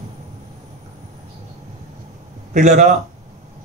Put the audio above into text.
ప్రియులారా,